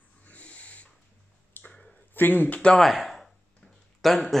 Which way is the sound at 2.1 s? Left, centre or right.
Left.